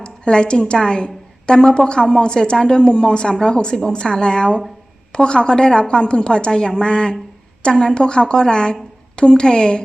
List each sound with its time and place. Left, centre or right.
0.0 s a woman's voice: left